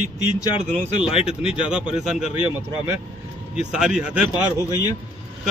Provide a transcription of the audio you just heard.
3-4 दिनों से लाइट इतनी ज़्यादा परेशान कर रही है मथुरा में, ये सारी हदें पार हो गई हैं।